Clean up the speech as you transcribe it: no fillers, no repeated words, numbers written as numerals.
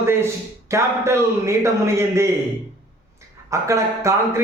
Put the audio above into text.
Capital నీట మునిగింది. అక్కడ కాంక్రీట్.